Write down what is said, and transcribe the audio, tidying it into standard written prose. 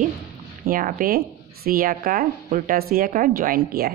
यहाँ पे सी आकार, उल्टा सी आकार ज्वाइन किया है।